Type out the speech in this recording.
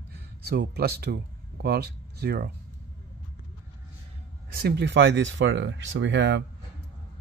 So plus 2 equals 0. Simplify this further. So we have